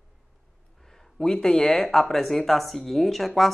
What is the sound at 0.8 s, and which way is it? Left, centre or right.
Speech, centre.